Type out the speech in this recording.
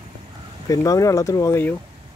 പെരുമ്പാമ്പിന് വെള്ളത്തിൽ പോകാൻ കഴിയുമോ?